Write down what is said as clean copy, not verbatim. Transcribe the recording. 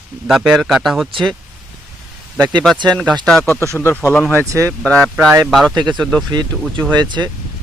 দাপের কাটা হচ্ছে। দেখতে পাচ্ছেন ঘাসটা কত সুন্দর ফলন হয়েছে, প্রায় 12 থেকে 14 ফিট উঁচু হয়েছে।